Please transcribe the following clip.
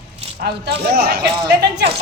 అవుతా కెట్టలేదని.